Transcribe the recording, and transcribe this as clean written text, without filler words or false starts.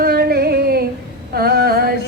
ആശ.